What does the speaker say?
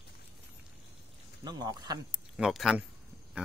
Nó ngọt thanh. Ngọt thanh.